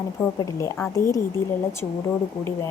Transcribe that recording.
അനുഭവപ്പെടില്ലേ, അതേ രീതിയിലുള്ള ചൂടോട് കൂടി വേണം.